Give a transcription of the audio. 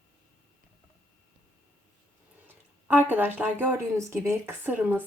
Arkadaşlar gördüğünüz gibi kısırımız